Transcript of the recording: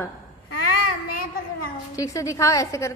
हाँ मैं पकड़ा हूँ। ठीक से दिखाओ ऐसे कर।